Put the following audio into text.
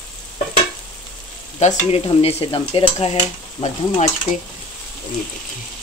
10 minute हमने इसे दम पे रखा है मध्यम आंच पे। और ये देखिए।